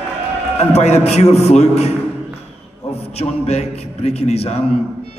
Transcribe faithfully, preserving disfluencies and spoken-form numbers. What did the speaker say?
And by the pure fluke of John Beck breaking his arm.